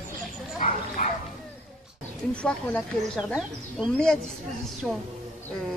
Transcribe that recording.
Une fois qu'on a créé le jardin, on met à disposition.